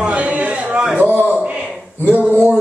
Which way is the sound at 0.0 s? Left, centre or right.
Right.